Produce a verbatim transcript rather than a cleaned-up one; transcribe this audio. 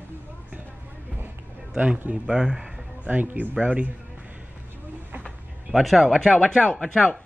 Thank you, bro. Thank you, Brody. Watch out, watch out, watch out, watch out.